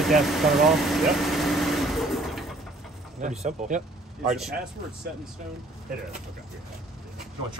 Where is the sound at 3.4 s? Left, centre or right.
Right.